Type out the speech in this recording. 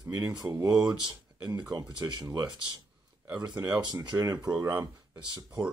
Meaningful loads in the competition lifts. Everything else in the training program is support.